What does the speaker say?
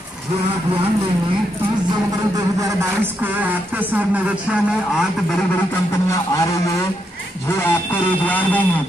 जी हाँ, ध्यान देंगे, 30 जनवरी 2022 को आपके शहर नवगछिया में 8 बड़ी बड़ी कंपनियां आ रही है जो आपको रोजगार देंगे।